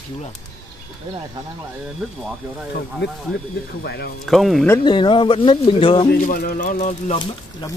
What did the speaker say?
Cái này khả năng lại nứt vỏ kiểu này. Không, nứt không phải đâu. Không, nứt thì nó vẫn nứt bình thường. Nhưng mà nó lấm.